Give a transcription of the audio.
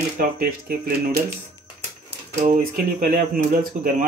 Top test के plane noodles. तो इसके लिए पहले आप नूडल्स को गर्मा।